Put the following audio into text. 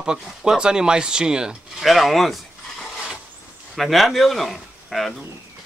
Quantos animais tinha? Era 11. Mas não era meu, não. Era do...